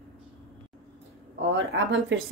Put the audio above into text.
और अब हम फिर से।